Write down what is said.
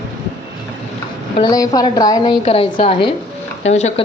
आपल्याला हे फार ड्राय नाही करायचं आहे, त्यामुळे शक्यतो.